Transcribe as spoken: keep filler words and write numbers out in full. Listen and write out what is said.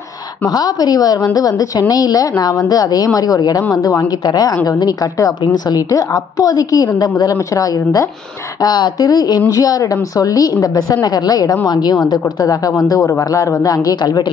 மகா பெரியவர் வந்து வந்து சென்னையில் நான் வந்து அதே மாதிரி ஒரு இடம் வந்து வாங்கி தரேன், அங்கே வந்து நீ கட்டு அப்படின்னு சொல்லிட்டு அப்போதைக்கு இருந்த முதலமைச்சராக இருந்த திரு எம்ஜிஆரிடம் சொல்லி இந்த பெசன்ட் நகரில் இடம் வாங்கியும் வந்து கொடுத்ததாக வந்து ஒரு வரலாறு வந்து அங்கேயே கல்வெட்டில்.